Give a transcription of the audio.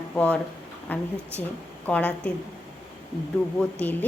পর আমি হচ্ছে কড়াতে ডুবো তেলে।